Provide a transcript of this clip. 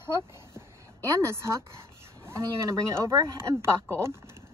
Hook and this hook, and then you're gonna bring it over and buckle.